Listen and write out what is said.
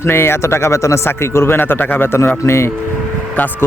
আপনি এত টাকা বেতনের চাকরি করবেন, এত টাকা বেতনের আপনি কাজ।